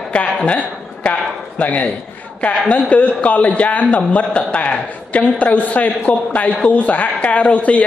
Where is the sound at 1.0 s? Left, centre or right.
Left.